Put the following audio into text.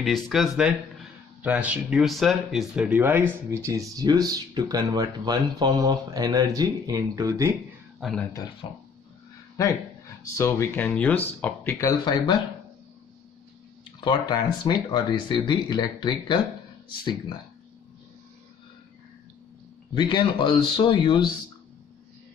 Discuss that transducer is the device which is used to convert one form of energy into the another form, right? So we can use optical fiber for transmit or receive the electrical signal. We can also use